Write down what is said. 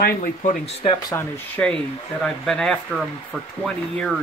Finally putting steps on his shay that I've been after him for 20 years.